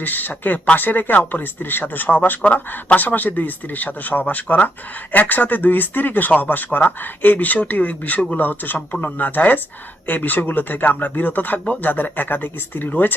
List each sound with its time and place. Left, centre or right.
0.0 s speech: left